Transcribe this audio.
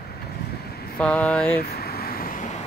5.